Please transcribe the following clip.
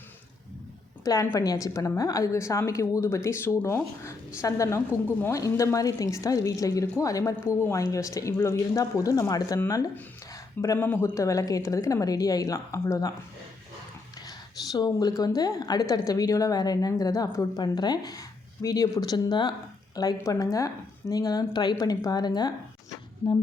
Plan பண்ணியாச்சு. இப்போ நம்ம அதுக்கு சாமிக்கு ஊதுபத்தி, சூடம், சந்தனம், குங்குமம் இந்த மாதிரி திங்ஸ் தான் இது வீட்டில் இருக்கும். அதே மாதிரி பூவும் வாங்கி வச்சிட்டேன். இவ்வளோ இருந்தால் போதும், நம்ம அடுத்த நாள் பிரம்ம முகூர்த்த விளக்கு ஏற்றுறதுக்கு நம்ம ரெடி ஆகிடலாம், அவ்வளோதான். ஸோ உங்களுக்கு வந்து அடுத்தடுத்த வீடியோவில் வேறு என்னங்கிறத அப்லோட் பண்ணுறேன். வீடியோ பிடிச்சிருந்தா லைக் பண்ணுங்கள், நீங்களும் ட்ரை பண்ணி பாருங்கள்.